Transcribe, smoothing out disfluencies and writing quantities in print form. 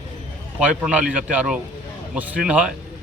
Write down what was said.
পয়ঃপ্রণালী যাতে আরও মসৃণ হয়।